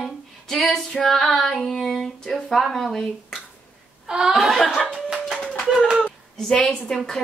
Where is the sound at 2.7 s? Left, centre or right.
Centre.